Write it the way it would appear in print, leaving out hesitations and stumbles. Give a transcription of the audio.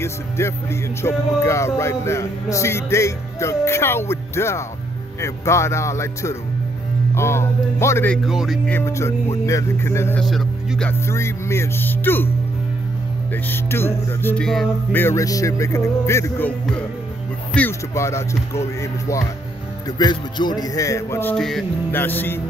It's definitely in trouble with God right now. See, they the cower down and bow down like to the modern day golden image of what Nebuchadnezzar has set up. You got three men stood. They stood, understand? Mayor Shadrach, and Abednego will refuse to bow down to the golden image. Why? The vast majority have, understand? Now see,